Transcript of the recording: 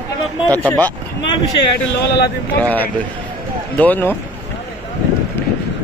Tataba. Grabe. Doon, no?